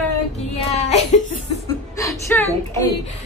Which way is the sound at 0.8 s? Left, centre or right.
Left.